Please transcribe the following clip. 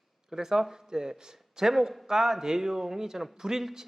그래서 이제 제목과 내용이 저는 불일치.